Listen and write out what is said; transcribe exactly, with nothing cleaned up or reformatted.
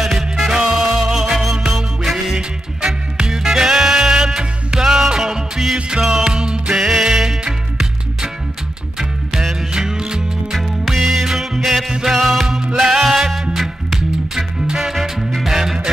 It gone away. You get some peace someday, and you will get some light. And